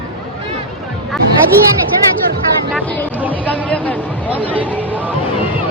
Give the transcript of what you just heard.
હજી એને ચણાચોર ખાવાનું બાકી રહી ગયા.